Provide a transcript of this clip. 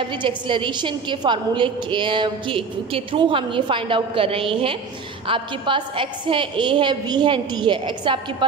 Average acceleration के फार्मूले के थ्रू हम ये फाइंड आउट कर रहे हैं। आपके पास x है, a है, v है, t है। X आपके पास।